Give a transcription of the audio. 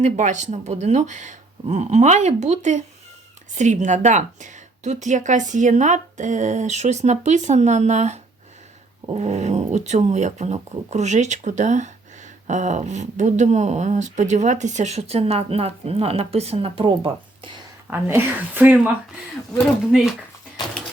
Не бачно буде. Ну, має бути срібна, да. Тут якась є щось написано у цьому, як воно, кружечку, да? Будемо сподіватися, що це написана проба, а не фірма виробник.